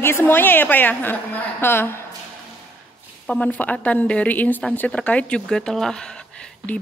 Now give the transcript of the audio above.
Semuanya ya Pak ya? Pemanfaatan dari instansi terkait juga telah di.